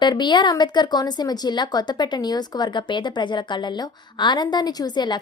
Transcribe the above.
Doctor BR Ambedkar Konaseema జిల్లా కొత్తపేట నియోజకవర్గ పేద ప్రజల కళ్లల్లో ఆనందాన్ని చూసే.